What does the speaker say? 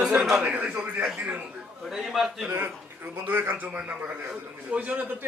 নাম লিখে দিয়েছি অলরেডি একদিনের মধ্যে। বন্ধু হয়ে কাঞ্চন নাম খালি আছে। ওই জন্য তো।